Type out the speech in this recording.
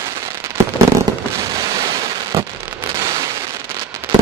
(no speech)